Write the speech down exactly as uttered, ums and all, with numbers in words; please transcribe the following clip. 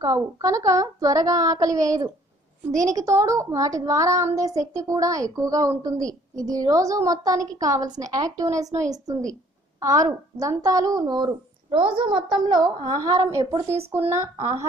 కావు కనుక త్వరగా ఆకలి వేయదు. దీనికి తోడు వాటి ద్వారా అందే శక్తి కూడా ఎక్కువగా ఉంటుంది. ఇది రోజు మొత్తానికి కావలసిన యాక్టివ్నెస్ను ఇస్తుంది. ఆరు, దంతాలు, నోరు. రోజు మొత్తంలో ఆహారం ఎప్పుడు తీసుకున్నా ఆహారం.